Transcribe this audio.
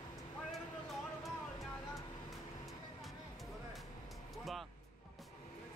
Quay đây không có gió đâu, bao ở nhà ra. Vâng.